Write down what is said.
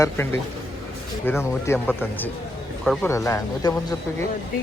ഉണ്ട്. ഇതിന് 185. കുഴപ്പമില്ലല്ലേ? 185 റുപ്യക്ക്.